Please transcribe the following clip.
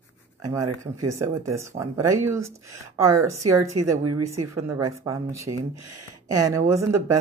I might have confused it with this one, but I used our CRT that we received from the Rexbot machine, and it wasn't the best.